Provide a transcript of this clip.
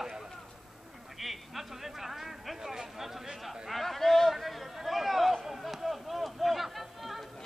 Aquí, Nacho derecha. Nacho derecha.